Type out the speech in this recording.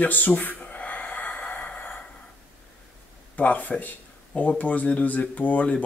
Souffle. Parfait. On repose les deux épaules, les